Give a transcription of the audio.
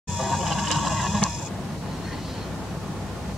(no speech)